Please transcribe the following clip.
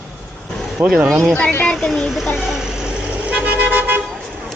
Okay தானே காமிங்க. கரெக்டாக இருக்கு, இது கரெக்டாக இருக்கு.